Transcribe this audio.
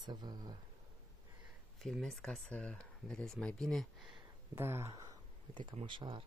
Să vă filmez ca să vedeți mai bine. Da, uite cam așa.